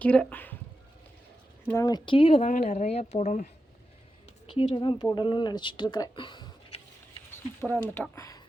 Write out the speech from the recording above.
கீரை தாங்க, கீரை தாங்க நிறையா போடணும். கீரை தான் போடணும்னு நினச்சிட்ருக்கிறேன். சூப்பராக வந்துட்டான்.